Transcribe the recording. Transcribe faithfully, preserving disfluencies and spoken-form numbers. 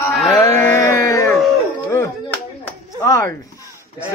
Hey! Ay.